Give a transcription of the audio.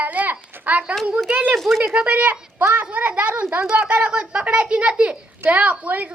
લે, આ કંગુ કેટલી ભૂંડી ખબર હે? 5 વર્ષ દારૂ ધંધો કરે, કોઈ પકડાતી નથી તો આ પોલીસ.